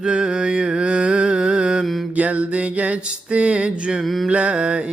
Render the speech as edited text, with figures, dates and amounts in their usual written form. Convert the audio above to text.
Geldi geçti cümle.